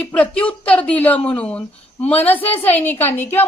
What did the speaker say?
प्रत्युत्तर दिलं म्हणून मनसे सैनिकांनी किंवा